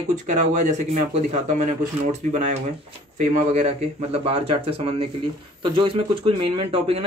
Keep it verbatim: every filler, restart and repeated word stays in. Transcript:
कुछ करा हुआ है, जैसे कि मैं आपको दिखाता हूँ, मैंने कुछ नोट्स भी बनाए हुए हैं फेमा वगैरह के, मतलब बार चार्ट से समझने के लिए। तो जो इसमें कुछ कुछ main main topic है ना।